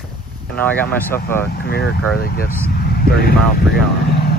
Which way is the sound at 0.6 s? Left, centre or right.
Centre.